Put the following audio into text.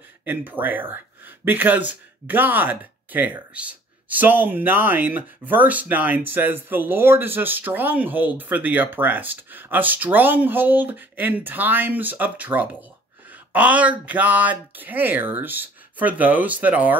in prayer, because God cares. Psalm 9, verse 9 says, "The Lord is a stronghold for the oppressed, a stronghold in times of trouble." Our God cares for those that are